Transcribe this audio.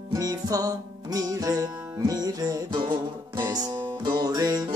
Mi, fa, mi, re, mi, re, do, es, do, re.